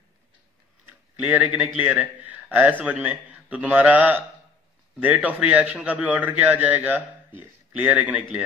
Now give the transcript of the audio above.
Clear है कि नहीं क्लियर है? आया समझ में? तो तुम्हारा rate of reaction का भी ऑर्डर क्या आ जाएगा? ये क्लियर है कि नहीं क्लियर?